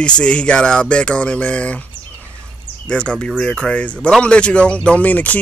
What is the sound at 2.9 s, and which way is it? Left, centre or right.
Speech, centre.